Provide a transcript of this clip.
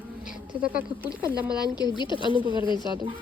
Це така кипулька для маленьких діток, а ну повернись задом.